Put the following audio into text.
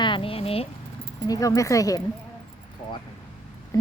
นี่อันนี้ก็ไม่เคยเห็น คอส